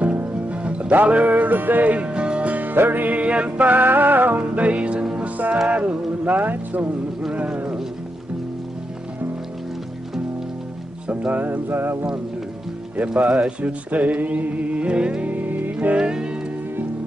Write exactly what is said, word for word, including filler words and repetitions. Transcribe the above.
A dollar a day, thirty and found, days in the saddle and nights on the ground. Sometimes I wonder if I should stay.